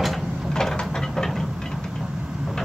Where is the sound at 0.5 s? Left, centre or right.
Centre.